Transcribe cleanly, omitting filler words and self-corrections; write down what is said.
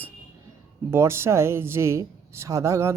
বর্ষায় যে সাদা গাঁদা।